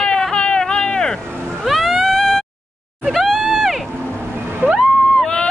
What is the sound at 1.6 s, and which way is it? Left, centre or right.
Cat, centre.